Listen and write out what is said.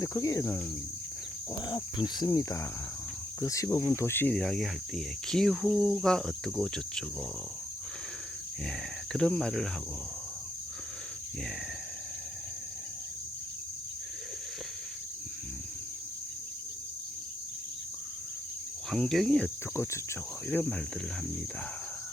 근데 거기에는 꼭 붙습니다. 그 15분 도시 이야기할 때에 기후가 어떻고 저쩌고, 예, 그런 말을 하고, 예. 환경이 어떻고 저쩌고 이런 말들을 합니다.